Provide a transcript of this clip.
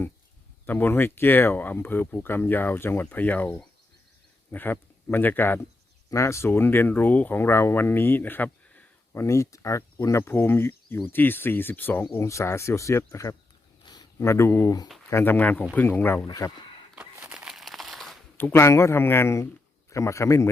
ตำบลห้วยแก้วอำเภอภูกำยาว จังหวัดพะเยา นะครับ บรรยากาศณศูนย์เรียนรู้ของเราวันนี้นะครับ วันนี้อุณหภูมิอยู่ที่ 42 องศาเซลเซียสนะครับ มาดูการทำงานของผึ้งของเรานะครับ ทุกรังก็ทำงานขมักเขม้นเหมือน